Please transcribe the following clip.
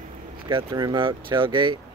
It's got the remote tailgate.